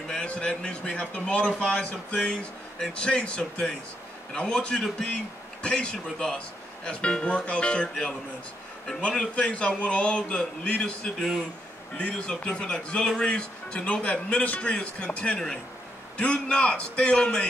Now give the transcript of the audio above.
Amen. So that means we have to modify some things and change some things. And I want you to be patient with us as we work out certain elements. And one of the things I want all the leaders to do, leaders of different auxiliaries, to know that ministry is continuing. Do not stalemate.